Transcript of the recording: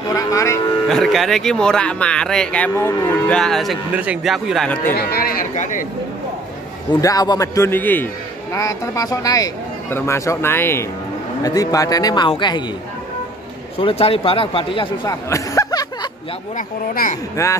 Morak-marik. Hargane iki morak-marik, kayak mau mundak, sing bener sing ndi aku ya ora ngerti lho. Morak-marik hargane. Mundak apa medun iki? Nah, termasuk naik. Termasuk naik. Jadi batene mau keh iki. Sulit cari barang, badinya susah. Yang murah corona. Nah,